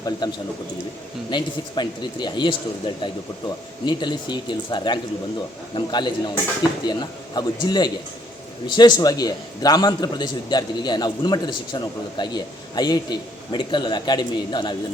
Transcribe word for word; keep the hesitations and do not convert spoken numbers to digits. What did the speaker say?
ಫಲಿತಾಂಶವನ್ನು ಕೊಟ್ಟಿದ್ದೀವಿ. Ninety six point three three highest result ಇದು ಕೊಟ್ಟು, ನೀಟಲ್ಲಿ, ಸಿ ಇ ಟಿಯಲ್ಲೂ ಸಹ ರ್ಯಾಂಕ್ಗಳು ಬಂದು ನಮ್ಮ ಕಾಲೇಜಿನ ಒಂದು ಕೀರ್ತಿಯನ್ನು ಹಾಗೂ ಜಿಲ್ಲೆಗೆ, ವಿಶೇಷವಾಗಿ ಗ್ರಾಮಾಂತರ ಪ್ರದೇಶ ವಿದ್ಯಾರ್ಥಿಗಳಿಗೆ ನಾವು ಗುಣಮಟ್ಟದ ಶಿಕ್ಷಣ ಕೊಡೋದಕ್ಕಾಗಿ I I T medical ಅಕಾಡೆಮಿಯಿಂದ ನಾವು ಇದನ್ನು.